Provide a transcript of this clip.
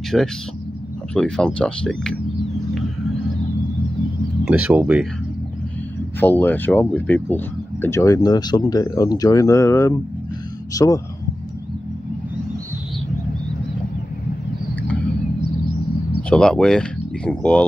This absolutely fantastic. This will be full later on with people enjoying their Sunday, enjoying their summer. So that way you can go all